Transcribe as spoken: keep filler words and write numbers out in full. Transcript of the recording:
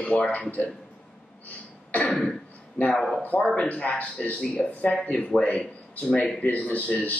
Washington. Now, a carbon tax is the effective way to make businesses